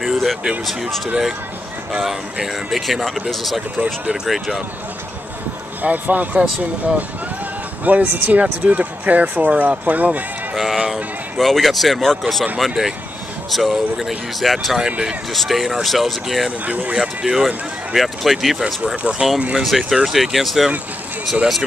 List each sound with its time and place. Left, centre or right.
0.0 s a sound: centre
0.7 s speech: centre
2.4 s speech: centre
3.7 s speech: right
4.3 s speech: centre
5.8 s speech: right
10.5 s a sound: centre
12.2 s speech: centre
14.8 s speech: centre
15.3 s speech: centre
16.6 s speech: right
16.9 s speech: centre